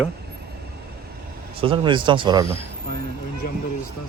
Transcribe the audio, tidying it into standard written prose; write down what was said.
Sanırım rezistans var harbiden. Aynen, ön camda rezistans.